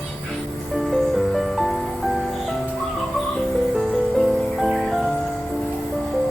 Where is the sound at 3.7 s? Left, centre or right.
Centre.